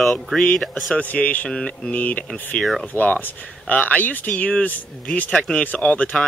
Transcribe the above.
Greed, association, need, and fear of loss. I used to use these techniques all the time.